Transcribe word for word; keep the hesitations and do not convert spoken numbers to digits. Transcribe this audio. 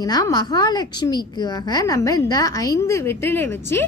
மகாலட்சுமிக்காக நம்ம இந்த ஐந்து வெற்றிலை வச்சு.